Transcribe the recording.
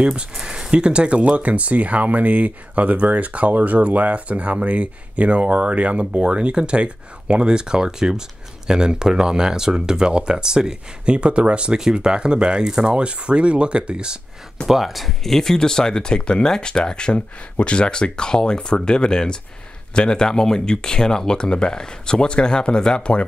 Cubes. You can take a look and see how many of the various colors are left and how many, are already on the board. And you can take one of these color cubes and then put it on that and sort of develop that city. Then you put the rest of the cubes back in the bag. You can always freely look at these. But if you decide to take the next action, which is actually calling for dividends, then at that moment you cannot look in the bag. So what's going to happen at that point?